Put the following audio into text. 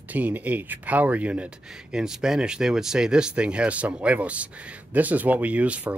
15H power unit. In Spanish, they would say this thing has some huevos. This is what we use for